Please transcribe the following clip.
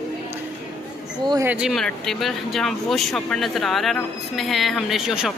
वो है जी मरट टेबल, जहाँ वो शॉपर नज़र आ रहा है ना, उसमें है हमने जो शॉप।